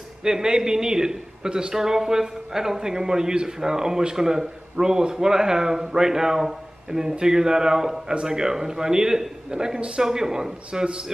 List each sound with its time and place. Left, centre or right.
0.2 s a man's voice: centre
10.0 s a man's voice: centre